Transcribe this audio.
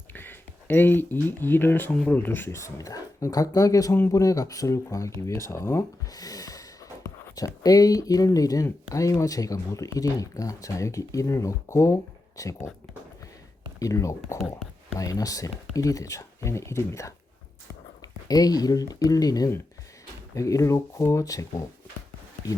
A2, 2를 성분으로 둘 수 있습니다. 각각의 성분의 값을 구하기 위해서 자, A1, 1은 i와 j가 모두 1이니까 자, 여기 1을 넣고 제곱 1 넣고 마이너스 1, 1이 되죠. 얘는 1입니다. A1, 1, 2는 여기 1 놓고 제곱 2.